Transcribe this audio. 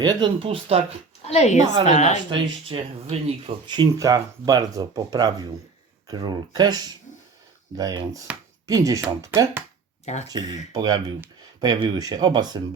Jeden pustak. Ale jest No ale na fajnie. szczęście wynik odcinka bardzo poprawił król Cash, dając 50, Tak. czyli pojawiły się oba symbole.